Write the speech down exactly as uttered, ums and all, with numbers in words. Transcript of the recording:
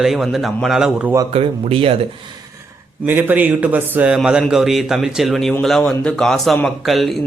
வந்து நம்மளால் உருவாக்கவே முடியாது. மிகப்பெரிய யூடியூபர்ஸ் மதன் கௌரி, தமிழ்ச்செல்வன் இவங்களாம் வந்து காசா மக்கள்.